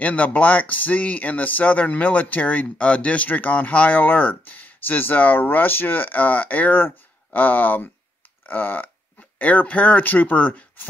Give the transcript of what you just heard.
In the Black Sea in the Southern Military District on high alert. It says Russia air paratrooper.